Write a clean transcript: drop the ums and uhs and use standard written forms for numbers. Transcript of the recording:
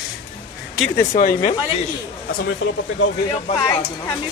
O que aconteceu aí mesmo? Olha aqui. A sua mãe falou pra pegar o Veja Meu pai baleado, não? tá me